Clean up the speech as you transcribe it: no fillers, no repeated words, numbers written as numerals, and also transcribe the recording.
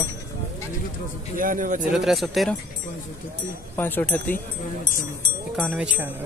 0313 538 9196।